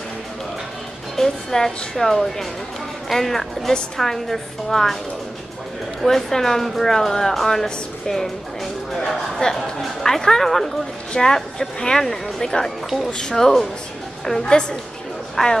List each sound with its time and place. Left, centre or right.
1.1 s speech: centre
6.0 s speech: centre
9.5 s a woman's voice: centre